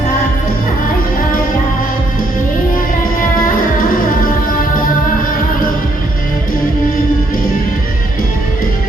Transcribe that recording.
ฉากสุดท้ายตายอย่างนิรนาม